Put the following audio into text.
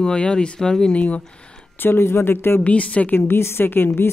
हुआ यार, इस बार भी नहीं हुआ। चलो इस बार देखते हैं 20 सेकेंड, 20 सेकेंड, 20।